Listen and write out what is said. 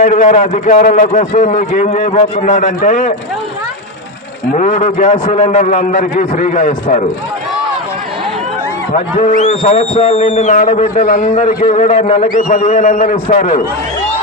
నాయుడు గారు అధికారంలోకి వస్తే మీకు ఏం చేయబోతున్నాడంటే 3 గ్యాస్ సిలిండర్లు అందరికీ ఫ్రీగా ఇస్తారు. 18 సంవత్సరాల నిండిన ఆడబిడ్డలందరికీ కూడా నెలకి 1500 ఇస్తారు.